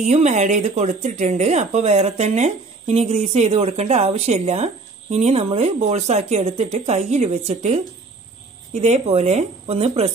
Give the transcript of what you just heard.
നെയ്യും ആഡ് ചെയ്ത് കൊടുത്തിട്ടുണ്ട്. അപ്പോൾ വേറെ തന്നെ ഇനി ഗ്രീസ് ചെയ്ത് കൊടുക്കേണ്ട ആവശ്യമില്ല. ഇനി നമ്മൾ ബോൾസാക്കി എടുത്തിട്ട് കയ്യിൽ വെച്ചിട്ട് ഇതേപോലെ ഒന്ന് പ്രസ്.